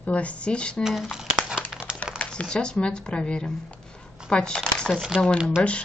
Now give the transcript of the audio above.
эластичные. Сейчас мы это проверим. Пачечка, кстати, довольно большая.